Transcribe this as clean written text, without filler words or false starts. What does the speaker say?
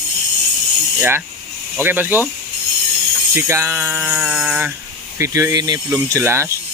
Ya. Oke bosku, jika video ini belum jelas,